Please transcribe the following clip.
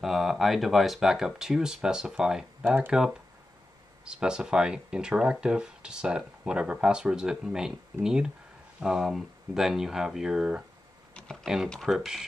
iDevice backup 2, specify backup, specify interactive to set whatever passwords it may need. Then you have your